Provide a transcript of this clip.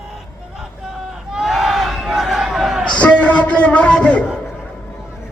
शहरातले मराठे.